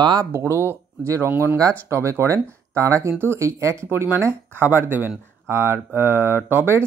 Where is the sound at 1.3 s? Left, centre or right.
Right.